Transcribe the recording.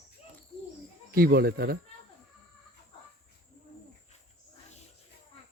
কি বলে তারা?